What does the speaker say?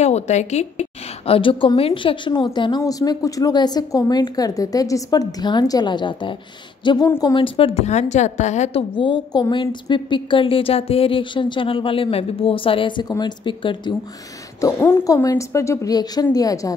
क्या होता है कि जो कमेंट सेक्शन होते हैं ना, उसमें कुछ लोग ऐसे कमेंट कर देते हैं जिस पर ध्यान चला जाता है। जब उन कमेंट्स पर ध्यान जाता है तो वो कमेंट्स भी पिक कर लिए जाते हैं रिएक्शन चैनल वाले। मैं भी बहुत सारे ऐसे कमेंट्स पिक करती हूँ। तो उन कमेंट्स पर जब रिएक्शन दिया जाता